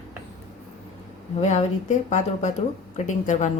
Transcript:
હવે આવી રીતે પાતળું પાતળું કટિંગ કરવાનું.